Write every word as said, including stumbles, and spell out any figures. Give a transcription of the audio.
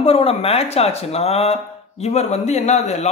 நம்பரோட மேட்ச் ஆச்சுன்னா இவர் வந்து என்ன?